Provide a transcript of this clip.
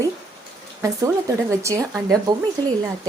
சூளத்தோட வச்சு அந்த பொம்மைகள் எல்லாத்தையும்.